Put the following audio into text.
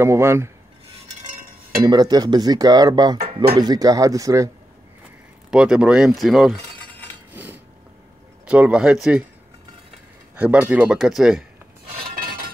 כמובן, אני מרתך בזיקה 4, לא בזיקה 11. פה אתם רואים צינור צול וחצי, חיברתי לו בקצה.